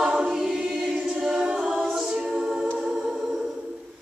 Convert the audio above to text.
Languir devant cieux.